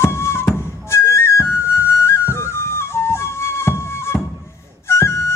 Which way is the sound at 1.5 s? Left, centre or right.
Left.